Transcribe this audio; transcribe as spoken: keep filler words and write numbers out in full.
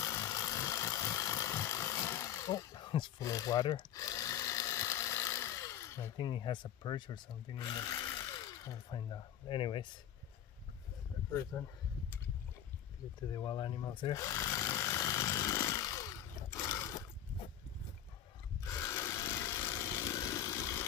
Oh, it's full of water. I think it has a perch or something in there. We'll find out. Anyways, the first one. Get to the wild animals there.